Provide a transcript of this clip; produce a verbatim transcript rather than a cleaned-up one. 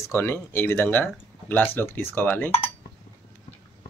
తీసుకొని ఈ విధంగా గ్లాస్లోకి తీసుకోవాలి.